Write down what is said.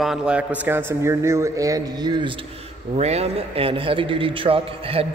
Fond du Lac, Wisconsin, your new and used Ram and heavy-duty truck headquarters.